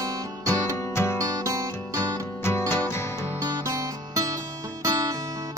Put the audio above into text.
(no speech)